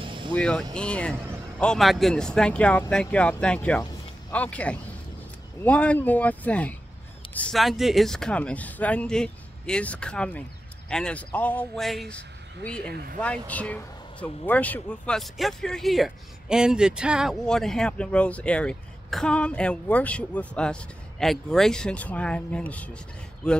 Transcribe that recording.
will end. Oh my goodness. Thank y'all, thank y'all, thank y'all. Okay. One more thing. Sunday is coming. Sunday is coming. And as always, we invite you to worship with us. If you're here in the Tidewater Hampton Roads area, come and worship with us at Grace Entwined Ministries. We're